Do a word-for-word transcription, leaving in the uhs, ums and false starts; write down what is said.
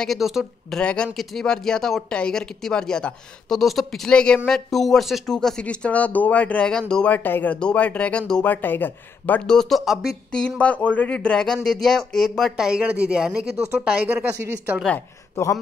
कि दोस्तों ड्रैगन कितनी बार दिया था और टाइगर कितनी बार दिया था। तो दोस्तों पिछले गेम में two versus two का सीरीज चल रहा था, दो बार ड्रैगन, दो बार टाइगर, दो बार ड्रैगन, दो बार टाइगर। बट दोस्तों अभी तीन बार ऑलरेडी ड्रैगन दे दिया है, एक बार टाइगर दे दिया है, यानी कि दोस्तों टाइगर का सीरीज चल रहा है। तो हम।